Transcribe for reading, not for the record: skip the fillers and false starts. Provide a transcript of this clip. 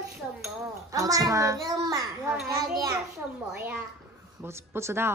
什么？好吃吗？这个马好漂亮。什么呀？我不知道。